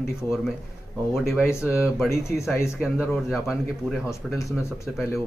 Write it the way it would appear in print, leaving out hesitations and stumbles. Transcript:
में। वो डिवाइस बड़ी थी साइज़ के अंदर और जापान के पूरे हॉस्पिटल्स में सबसे पहले वो।